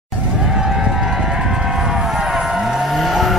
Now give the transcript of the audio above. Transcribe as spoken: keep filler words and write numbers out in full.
(no speech)